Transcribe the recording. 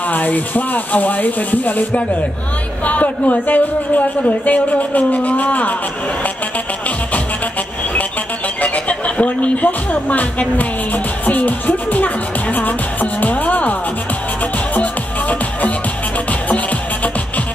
ายภาพเอาไว้เป็นที่ระลึกได้เลย กดหัวใจรัวๆกดหัวใจรัวๆวันนี้พวกเธอมากันในธีมชุดหนังนะคะ